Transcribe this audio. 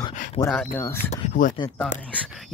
What I done, what them things.